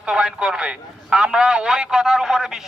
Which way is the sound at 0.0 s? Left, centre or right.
Centre.